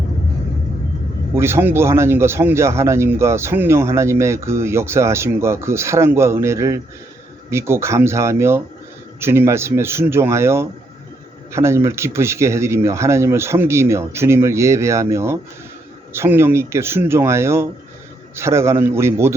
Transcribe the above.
우리 성부 하나님과 성자 하나님과 성령 하나님의 그 역사하심과 그 사랑과 은혜를 믿고 감사하며 주님 말씀에 순종하여 하나님을 기쁘시게 해드리며 하나님을 섬기며 주님을 예배하며 성령님께 순종하여 살아가는 우리 모든.